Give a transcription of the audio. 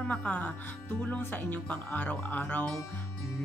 Makatulong sa inyong pang-araw-araw.